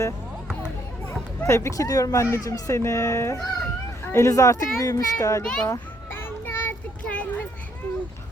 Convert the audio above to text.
Tebrik ediyorum anneciğim seni. Eliz artık büyümüş galiba. Ben de artık kendim.